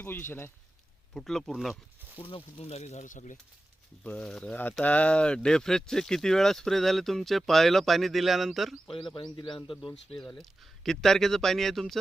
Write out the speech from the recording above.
Position आहे. फुटलं पूर्ण? पूर्ण फुटून राहिले झाड सगळे. बरं, आता डेफ्रेशचे किती वेळा स्प्रे झाले तुमचे पहिलं पाणी दिल्यानंतर? पहिलं पाणी दिल्यानंतर दोन स्प्रे झाले. किती तारखेचं पाणी आहे तुमचं?